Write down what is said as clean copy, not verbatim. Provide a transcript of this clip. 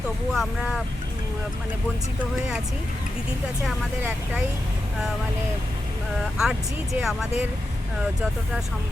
তবুও আমরা মানে বঞ্চিত হয়ে আছি। দিদির কাছে আমাদের একটাই মানে আর্জি যে আমাদের যতটা সম্ভব।